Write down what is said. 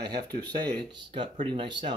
I have to say it's got pretty nice sound.